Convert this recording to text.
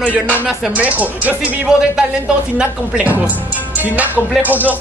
Yo no me asemejo. Yo sí vivo de talento sin nada complejos. Sin nada complejos, no.